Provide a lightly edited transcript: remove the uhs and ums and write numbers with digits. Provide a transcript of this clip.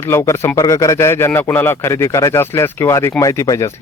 लवकर संपर्क करायचा आहे, ज्यांना कुणाला खरेदी करायची असल्यास किंवा अधिक माहिती पाहिजे असल्यास.